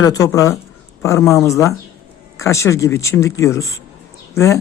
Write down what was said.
Toprağı parmağımızla kaşır gibi çimdikliyoruz ve